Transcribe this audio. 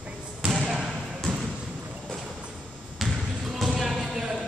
This is what we gotta get done.